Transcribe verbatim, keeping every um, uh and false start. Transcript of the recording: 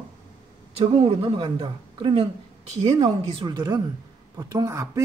적응으로 넘어간다. 그러면 뒤에 나온 기술들은 보통 앞에